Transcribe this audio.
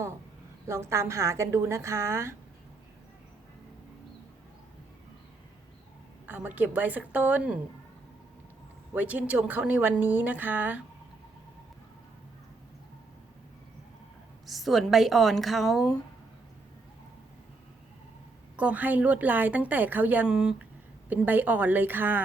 ลองตามหากันดูนะคะ เอามาเก็บไว้สักต้น ไว้ชื่นชมเขาในวันนี้นะคะ ส่วนใบอ่อนเขา ก็ให้ลวดลายตั้งแต่เขายังเป็นใบอ่อนเลยค่ะ